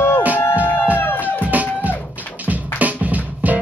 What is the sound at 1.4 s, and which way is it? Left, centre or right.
Music, right.